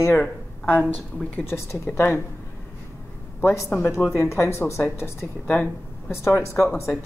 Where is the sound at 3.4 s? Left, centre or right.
Left.